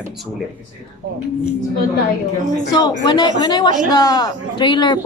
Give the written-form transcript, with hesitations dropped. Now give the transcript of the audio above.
Sulit. Nood tayo. So, when I watched the trailer.